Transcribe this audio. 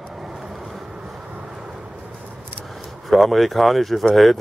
Für amerikanische Verhältnisse.